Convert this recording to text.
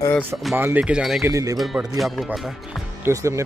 सामान लेके जाने के लिए लेबर पड़ती है, आपको पता है, तो इसलिए हमने।